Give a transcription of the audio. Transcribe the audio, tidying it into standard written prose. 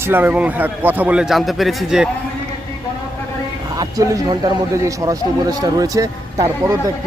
ছিলাম এবং কথা বলে জানতে পেরেছি যে 48 ঘন্টার মধ্যে যে স্বরাষ্ট্র উপদেষ্টা রয়েছে তার পদত্যাগ।